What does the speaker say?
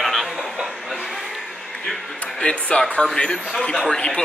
I don't know. It's carbonated. He put